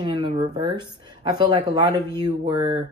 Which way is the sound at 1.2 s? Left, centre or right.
Centre.